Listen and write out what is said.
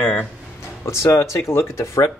There. Let's take a look at the fret.